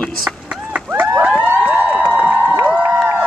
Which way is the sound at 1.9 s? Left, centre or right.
Right.